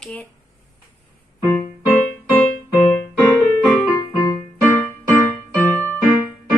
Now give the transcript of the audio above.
It.